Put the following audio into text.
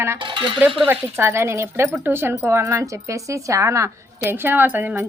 ఎప్పుడెప్పుడు పట్టించాలా, నేను ఎప్పుడెప్పుడు ట్యూషన్ పోవాలన్నా అని చెప్పేసి చాలా టెన్షన్ పడుతుంది.